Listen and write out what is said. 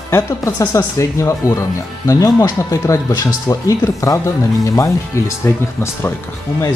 Это процессор среднего уровня. На нем можно поиграть в большинство игр, правда, на минимальных или средних настройках. У.